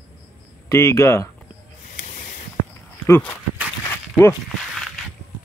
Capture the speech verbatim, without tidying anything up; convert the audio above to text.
Tiga. Uh. Wah.